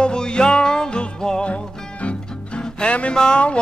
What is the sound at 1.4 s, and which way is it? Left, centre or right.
Music, left.